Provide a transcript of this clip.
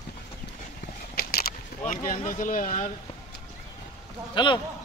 Phone के अंदर चलो यार, चलो।